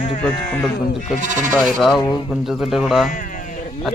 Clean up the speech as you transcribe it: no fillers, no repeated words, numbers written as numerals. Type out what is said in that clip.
గుంజుకొచ్చుకుంటూ గుంజుకొచ్చుకుంటూ అవి రావు గుంజుతుంటే కూడా.